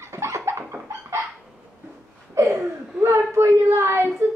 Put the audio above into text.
Run for your lives!